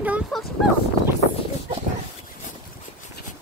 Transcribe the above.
Number 44. Yes.